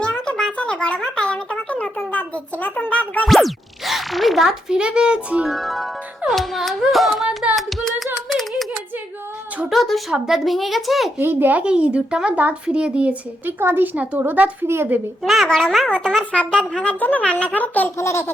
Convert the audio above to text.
তুমি আমাকে বাঁচালে বড় মা, তাই আমি তোমাকে নতুন দাঁত দিচ্ছি, নতুন দাঁত গজা। আমি দাঁত ফিরে পেয়েছি। ও মা গো, আমার দাঁতগুলো সব ভেঙে গেছে গো। ছোট, তোর সব দাঁত ভেঙে গেছে? এই দেখ, এই ইঁদুরটা আমার দাঁত ফিরিয়ে দিয়েছে। তুই কাঁদিস না, তোরও দাঁত ফিরিয়ে দেবে। না বড় মা, ও তোমার সব দাঁত ভাঙার জন্য রান্নাঘরে তেল ফেলে রেখেছে।